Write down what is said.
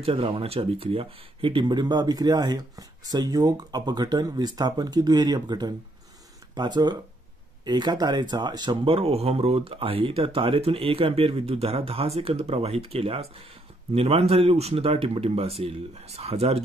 द्रावणाची अभिक्रिया ही टिंबटिंब अभिक्रिया आहे. संयोग, अपघटन, विस्थापन की दुहेरी अपघटन. पाच, एका तारेचा 100 ओहम रोध आहे. त्या तारेतून 1 अँपिअर विद्युतधारा 10 सेकंद प्रवाहित केल्यास निर्माण झालेली उष्णता टिंबटिंब असेल. 1000.